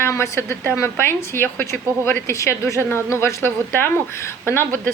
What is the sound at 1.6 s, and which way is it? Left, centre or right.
Speech, left.